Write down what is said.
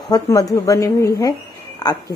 बहुत मधुर बनी हुई है। आपके।